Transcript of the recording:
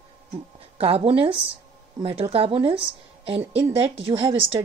carbonyls, metal carbonyls, and in that you have studied.